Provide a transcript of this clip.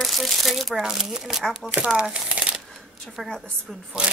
Christmas tree brownie and applesauce, which I forgot the spoon for.